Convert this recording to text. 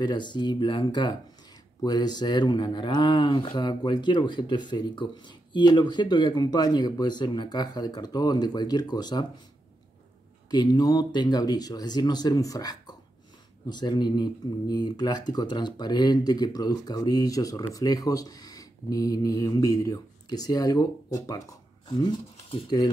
Así blanca, puede ser una naranja, cualquier objeto esférico. Y el objeto que acompañe, que puede ser una caja de cartón, de cualquier cosa, que no tenga brillo, es decir, no ser un frasco, no ser ni plástico transparente que produzca brillos o reflejos, ni un vidrio, que sea algo opaco. Y ustedes